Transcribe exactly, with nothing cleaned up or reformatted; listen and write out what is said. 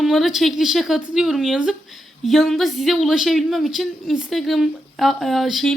Yorumlara çekilişe katılıyorum yazıp yanında size ulaşabilmem için Instagram a- a- şeyim.